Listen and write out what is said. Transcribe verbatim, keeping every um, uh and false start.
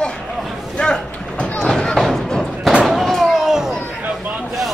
Yeah.